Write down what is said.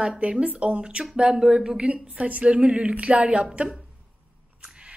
Saatlerimiz 10.30. Ben böyle bugün saçlarımı lülükler yaptım.